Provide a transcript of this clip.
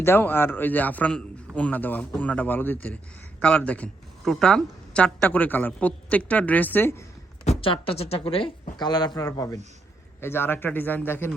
দাও, আর ওই যে আফরান উন্না দাও, উন্নাটা ভালো দিতে। কালার দেখেন, টোটাল চারটা করে কালার, প্রত্যেকটা ড্রেসে চারটা চারটা করে কালার আপনারা পাবেন। এই যে আর একটা ডিজাইন দেখেন।